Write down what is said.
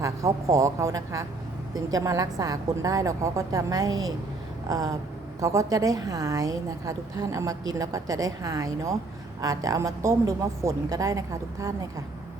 เขาขอเขานะคะ ถึงจะมารักษาคนได้แล้วเขาก็จะไม่ เขาก็จะได้หายนะคะ ทุกท่านเอามากินแล้วก็จะได้หายเนาะอาจจะเอามาต้มหรือมาฝนก็ได้นะคะ ทุกท่านเลยค่ะ